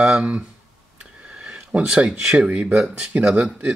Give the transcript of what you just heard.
I wouldn't say chewy, but you know,